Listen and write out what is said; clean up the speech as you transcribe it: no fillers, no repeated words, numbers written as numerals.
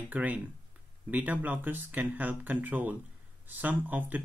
Migraine. Beta blockers can help control some of the